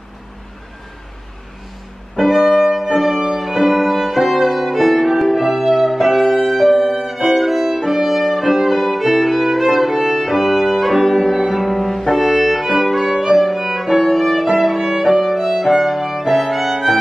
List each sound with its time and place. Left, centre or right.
2.1 s music: centre
3.3 s violin: centre
6.3 s music: centre
7.2 s violin: centre
10.2 s music: centre
11.7 s music: centre
12.2 s music: centre
13.1 s violin: centre
14.1 s music: centre
14.5 s violin: centre